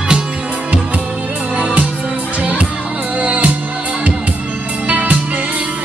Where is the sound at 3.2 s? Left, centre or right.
Right.